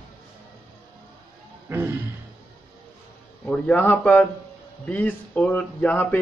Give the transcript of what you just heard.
और यहाँ पर 20 और यहाँ पे।